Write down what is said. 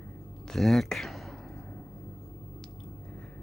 Так.